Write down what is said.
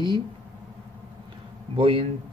Point.